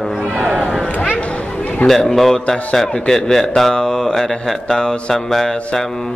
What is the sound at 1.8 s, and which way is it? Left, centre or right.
Speech, centre.